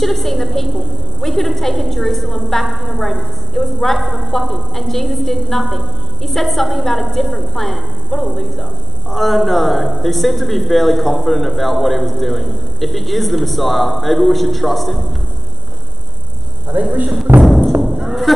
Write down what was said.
Should have seen the people. We could have taken Jerusalem back from the Romans. It was ripe for the plucking, and Jesus did nothing. He said something about a different plan. What a loser. I don't know. He seemed to be fairly confident about what he was doing. If he is the Messiah, maybe we should trust him. I think we should put.